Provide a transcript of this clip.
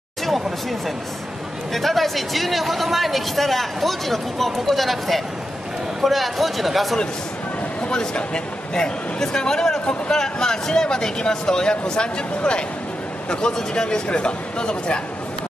中国の深センです。で、ただし10年ほど前に来たら、当時のここはここじゃなくて、これは当時のガソリンです。ここですからね。ですから我々はここから、市内まで行きますと約30分ぐらいの交通時間ですけれど、どうぞこちら。